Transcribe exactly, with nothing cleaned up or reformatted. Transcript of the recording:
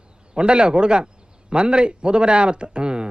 ഉണ്ടല്ലോ, കൊടുക്കാം. മന്ത്രി പൊതുമരാമത്ത്. ഉം.